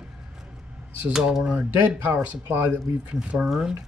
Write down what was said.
This is all on our dead power supply that we've confirmed.